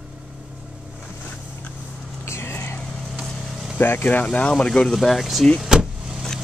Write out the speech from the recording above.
Okay. Backing out now. I'm going to go to the back seat.